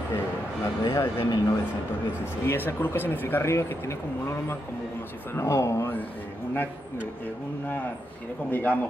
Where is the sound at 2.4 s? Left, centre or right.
Left.